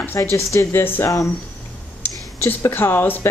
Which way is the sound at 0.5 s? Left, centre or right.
Left.